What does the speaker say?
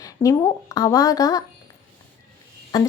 ನೀವು ಆವಾಗ. ಅಂದರೆ.